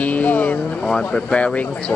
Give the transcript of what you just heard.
On preparing.